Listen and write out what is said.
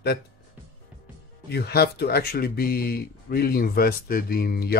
That you have to actually be really invested in